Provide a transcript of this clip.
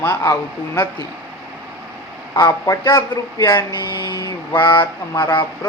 આવતું નથી. આ 50 રૂપિયાની વાત અમારા.